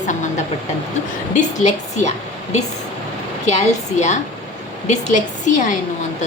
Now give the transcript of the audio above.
ಸಂಬಂಧಪಟ್ಟಂಥದ್ದು. Dyslexia, ಡಿಸ್ಕ್ಯಾಲ್ಸಿಯಾ, dyslexia ಎನ್ನುವಂಥದ್ದು.